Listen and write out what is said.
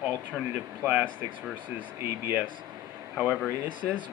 Alternative plastics versus ABS. However, this is